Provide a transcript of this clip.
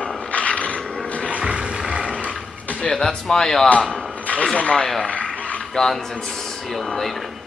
So yeah, that's my, those are my guns, and see you later.